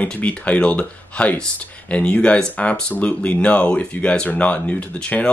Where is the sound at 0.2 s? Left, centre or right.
Left.